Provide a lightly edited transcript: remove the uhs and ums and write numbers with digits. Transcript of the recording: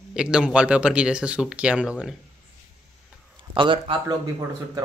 एकदम वॉलपेपर की जैसे शूट किया हम लोगों ने। अगर आप लोग भी फोटो शूट।